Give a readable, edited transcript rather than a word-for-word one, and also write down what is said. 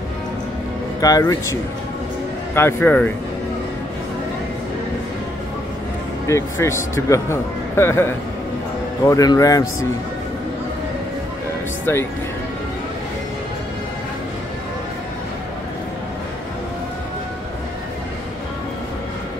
Guy Ritchie, Guy Fieri. Big fish to go. Gordon Ramsay steak.